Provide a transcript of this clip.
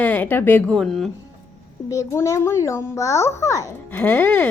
এটা বেগুন। বেগুন এমন লম্বাও হয়? হ্যাঁ।